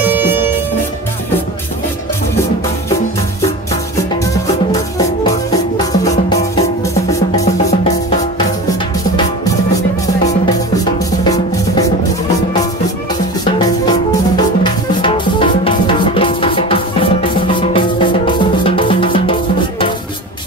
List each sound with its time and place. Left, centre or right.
0.0 s music: centre
4.7 s music: centre
11.1 s drum: centre
14.3 s music: centre